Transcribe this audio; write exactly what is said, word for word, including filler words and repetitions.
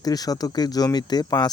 ত্রিশ শতকের জমিতে পাঁচ।